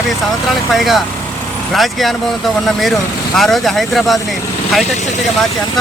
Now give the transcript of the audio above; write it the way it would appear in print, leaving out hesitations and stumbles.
50 సంవత్సరాలకు పైగా రాజకీయ అనుభవంతో ఉన్న మీరు ఆ రోజు హైదరాబాద్ని హైటెక్ సిటీగా మార్చి ఎంతో.